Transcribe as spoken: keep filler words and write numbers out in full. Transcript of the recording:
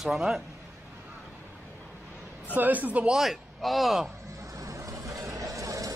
Right, mate. So this is the white. Oh.